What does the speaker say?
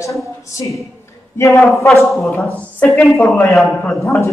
सी। ये हमारा फर्स्ट वो था। सेकंड फॉर्मूला याद थोड़ा ध्यान से।